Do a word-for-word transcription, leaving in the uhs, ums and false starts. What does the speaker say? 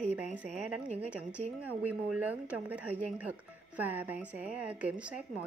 Thì bạn sẽ đánh những cái trận chiến quy mô lớn trong cái thời gian thực và bạn sẽ kiểm soát mọi.